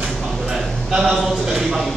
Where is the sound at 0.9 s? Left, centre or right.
Centre.